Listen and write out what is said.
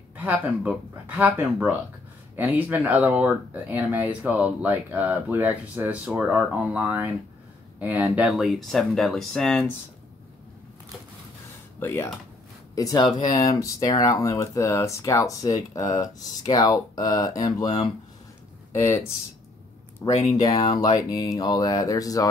Papenbrook. And he's been in other animes called like Blue Exorcist, Sword Art Online, and Seven Deadly Sins. But yeah, it's of him staring out with the Scout emblem. It's raining down, lightning, all that. There's his